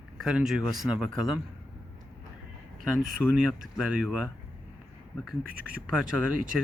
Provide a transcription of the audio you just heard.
Karınca yuvasına bakalım. Kendi suyunu yaptıkları yuva. Bakın küçük küçük parçaları içeri.